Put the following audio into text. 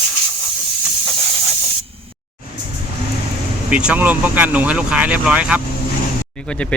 ปิดช่องลมป้องกันหนูให้ลูกค้าเรียบร้อยครับ นี่ก็จะเป็